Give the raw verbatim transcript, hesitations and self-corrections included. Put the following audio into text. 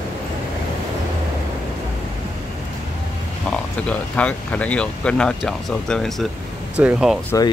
哦，这个他可能有跟他讲说这边是最后，所以。